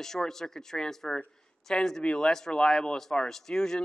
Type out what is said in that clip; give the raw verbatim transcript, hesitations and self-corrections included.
The short circuit transfer tends to be less reliable as far as fusion.